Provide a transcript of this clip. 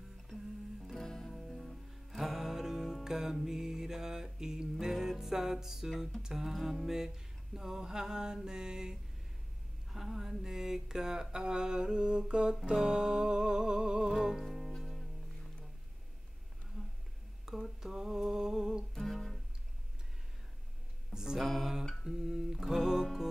遥か未来目指すための羽があること。残酷。